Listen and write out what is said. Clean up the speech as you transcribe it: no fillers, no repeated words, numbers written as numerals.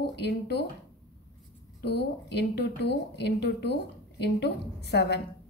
Into 2 into 2 into 2 into 7.